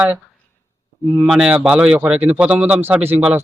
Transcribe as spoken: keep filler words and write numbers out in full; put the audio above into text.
মানে ভালো ইয়ে করে, কিন্তু প্রথম প্রথম সার্ভিসিং ভালো।